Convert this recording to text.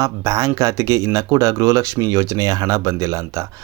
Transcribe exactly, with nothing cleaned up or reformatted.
Bank ಖಾತೆಗೆ ಇನ್ನ ಕೂಡ ಗೃಹಲಕ್ಷ್ಮಿ ಯೋಜನೆಯ ಹಣ ಬಂದಿಲ್ಲ ಅಂತ.